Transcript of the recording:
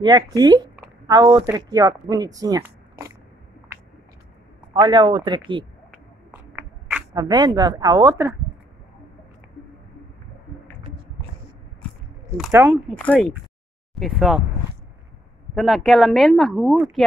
E aqui, a outra aqui, ó, que bonitinha. Olha a outra aqui. Tá vendo a outra? Então, isso aí, pessoal. Tô naquela mesma rua que